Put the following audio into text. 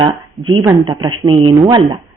ಜೀವಂತ ಪ್ರಶ್ನೆಯೇನೂ ಅಲ್ಲ.